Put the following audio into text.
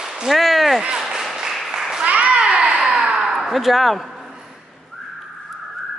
Yeah. Wow. Good job.